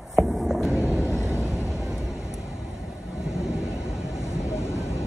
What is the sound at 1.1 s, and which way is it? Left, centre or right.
Vehicle, left.